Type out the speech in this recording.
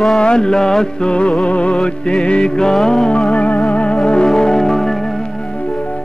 वाला सोचेगा।